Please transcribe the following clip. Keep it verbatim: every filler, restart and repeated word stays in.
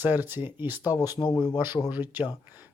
Серці і став основою вашого життя.